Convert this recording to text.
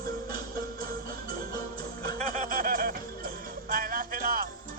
ไปแล้วพี่น้อง